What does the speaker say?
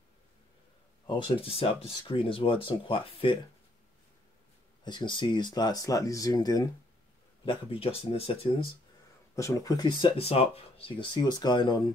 I also need to set up the screen as well, it doesn't quite fit. As you can see, it's like slightly zoomed in. That could be just in the settings. I just want to quickly set this up so you can see what's going on.